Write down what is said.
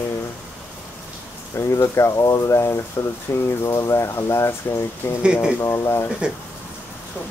When you look at all of that in the Philippines, all that, Alaska and Canada and all that.